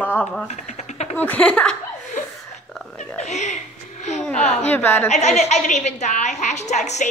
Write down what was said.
Lava. Okay. Oh my god. You're bad at this. I didn't even die. Hashtag save.